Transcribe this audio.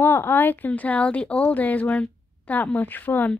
What I can tell, the old days weren't that much fun.